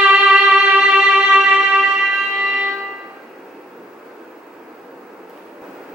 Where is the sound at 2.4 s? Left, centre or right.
Right.